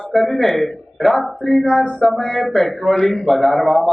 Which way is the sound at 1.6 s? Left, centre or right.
Centre.